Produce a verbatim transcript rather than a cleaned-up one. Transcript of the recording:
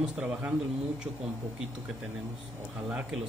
Trabajando el mucho con poquito que tenemos. Ojalá que los